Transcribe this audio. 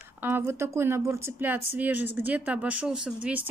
А вот такой набор цыплят свежесть где-то обошелся в 200.